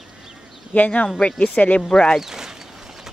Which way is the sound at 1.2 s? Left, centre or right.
Left.